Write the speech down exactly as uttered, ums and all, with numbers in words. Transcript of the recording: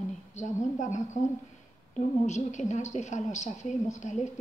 زمان و مکان دو موضوع که نزد فلاسفه مختلف.